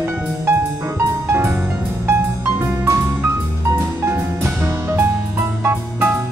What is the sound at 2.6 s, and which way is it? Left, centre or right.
Music, right.